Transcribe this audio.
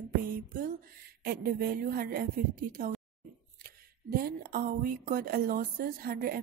Payable at the value 150,000. Then we got a losses.